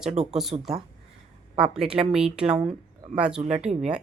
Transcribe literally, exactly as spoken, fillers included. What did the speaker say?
डोकंसुद्धा. पापलेटला मीठ लावून बाजूला ठेवूया.